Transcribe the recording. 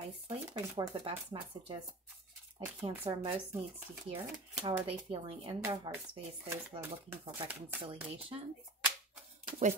Wisely, bring forth the best messages that Cancer most needs to hear. How are they feeling in their heart space, those that are looking for reconciliation? With